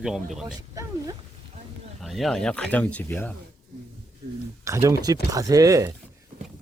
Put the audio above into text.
구경하면 되겠네. 식당이야? 아니야, 아니야. 가정집이야. 가정집 밭에.